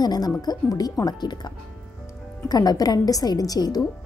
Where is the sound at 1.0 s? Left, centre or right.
Left.